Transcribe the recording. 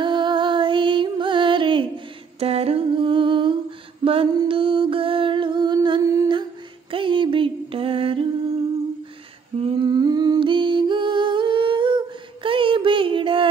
ತಾಯಿ ಮರೆತರು, ಬಂಧುಗಳು ನನ್ನ ಕೈ ಬಿಟ್ಟರು, ಎಂದಿಗೂ ಕೈ ಬಿಡ.